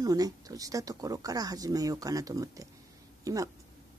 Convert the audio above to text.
のね、閉じたところから始めようかなと思って、今。